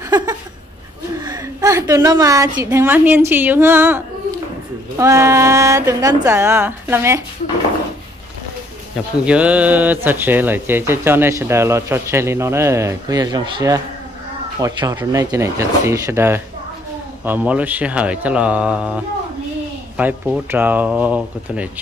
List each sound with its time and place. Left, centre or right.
0.1 s a sound: centre
1.2 s speech: centre
9.2 s speech: centre